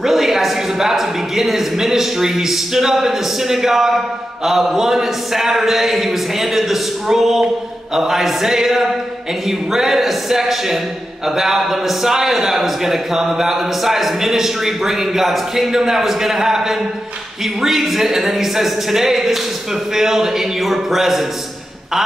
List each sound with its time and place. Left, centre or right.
0.0 s a man's voice: centre